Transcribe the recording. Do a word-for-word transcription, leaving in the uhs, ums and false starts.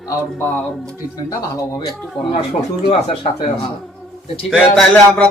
আর বা ওর ট্রিটমেন্টটা ভালোভাবে একটু করা আমার শ্বশুরও আছে, সাথে আছে। হ্যাঁ। তো ঠিক আছে। তাইলে আমরা।